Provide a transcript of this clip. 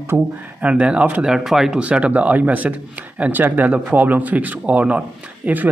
2, and then after that try to set up the iMessage and check that the problem fixed or not. If you